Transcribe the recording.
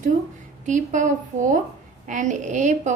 To t power 4 and a power.